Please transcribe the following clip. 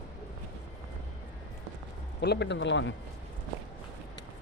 உள்ளே போயிட்டு வந்துடலாம் வாங்க.